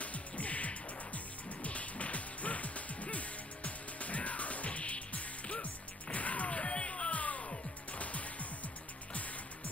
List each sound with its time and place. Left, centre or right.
0.0 s music: left